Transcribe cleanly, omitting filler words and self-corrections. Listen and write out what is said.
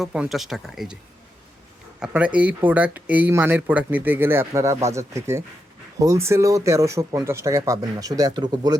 50 টাকা। এই যে আপনারা এই প্রোডাক্ট, এই মানের প্রোডাক্ট নিতে গেলে আপনারা বাজার থেকে হোলসেলও 1350 টাকায় পাবেন না, শুধু এতটুকু বলে।